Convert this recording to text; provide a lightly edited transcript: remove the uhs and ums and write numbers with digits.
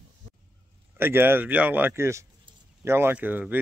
Hey guys, if y'all like this, y'all like a video.